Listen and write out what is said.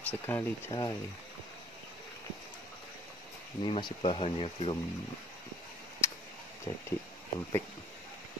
Sekali coy. Ini masih bahannya belum jadi, belum.